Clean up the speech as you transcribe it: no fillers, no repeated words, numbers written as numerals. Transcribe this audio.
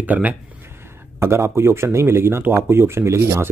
करना है। अगर आपको ये ऑप्शन नहीं मिलेगी ना तो आपको ये ऑप्शन मिलेगी यहाँ से।